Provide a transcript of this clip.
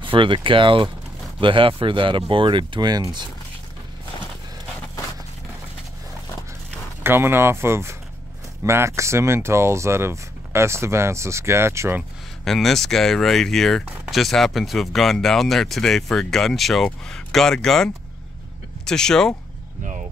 For the cow, the heifer that aborted twins. Coming off of Max Simmentals out of Estevan, Saskatchewan. And this guy right here just happened to have gone down there today for a gun show. Got a gun to show? No.